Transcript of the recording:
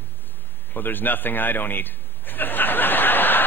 Well, there's nothing I don't eat.